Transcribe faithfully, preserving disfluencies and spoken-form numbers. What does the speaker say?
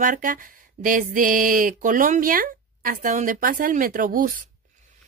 Abarca desde Colombia hasta donde pasa el Metrobús.